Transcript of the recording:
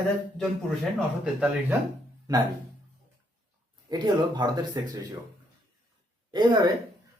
1000 জন পুরুষের 943 জন নারী। এটি হলো ভারতের সেক্স রেশিও। এইভাবে।